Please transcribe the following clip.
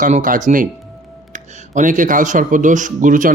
কোনো কাজ নেই। অনেকে কালসর্পদোষ, গুরুচণ্ডাল।